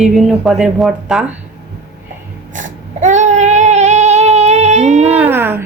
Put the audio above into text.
বিভিন্ন পদের ভর্তা। না।